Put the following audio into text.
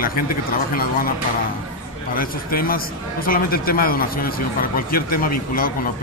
La gente que trabaja en la aduana para estos temas, no solamente el tema de donaciones, sino para cualquier tema vinculado con la